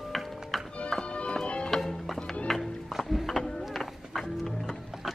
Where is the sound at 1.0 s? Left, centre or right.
Left.